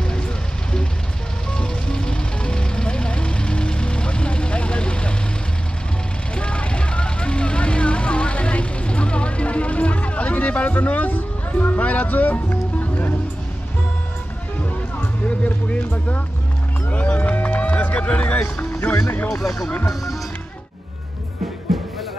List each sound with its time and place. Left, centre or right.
0.0 s vehicle: centre
1.5 s vehicle: centre
6.3 s vehicle: left
10.9 s music: left
15.2 s music: left
19.2 s music: centre
21.7 s music: centre